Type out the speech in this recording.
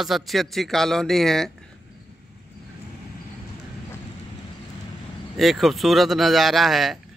अच्छी अच्छी कॉलोनी है, एक खूबसूरत नज़ारा है।